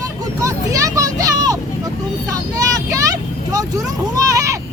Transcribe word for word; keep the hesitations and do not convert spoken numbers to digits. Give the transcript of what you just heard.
खुद को C M बोलते हो तो तुम सामने आके जो जुर्म हुआ है।